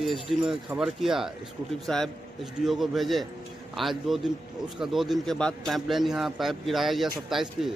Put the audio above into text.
SD में खबर किया, स्कूटी साहब SDO को भेजे। आज 2 दिन, उसका 2 दिन के बाद पाइपलाइन यहाँ पाइप गिराया गया 27 फीट।